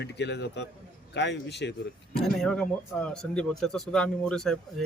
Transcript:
केल्या जातात, काय विषय तो? नाही नाही, हे बघा संदीप भाऊ, त्याचा सुद्धा आम्ही मोरे साहेब हे.